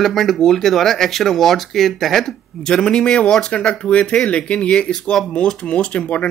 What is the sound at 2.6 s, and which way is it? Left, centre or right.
A man's voice, centre.